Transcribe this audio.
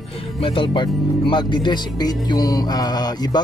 Metal part, magdi-dissipate yung ibang